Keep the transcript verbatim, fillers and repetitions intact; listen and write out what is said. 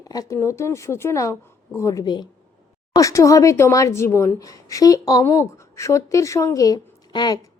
এক নতুন সূচনাও ঘটবে। স্পষ্ট হবে তোমার জীবন সেই অমোঘ সত্যের সঙ্গে এক।